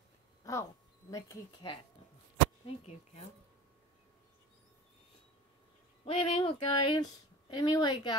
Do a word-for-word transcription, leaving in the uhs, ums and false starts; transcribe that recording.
Oh, Mickey Cat. Thank you, Cat. Well, anyway, guys. Anyway, guys.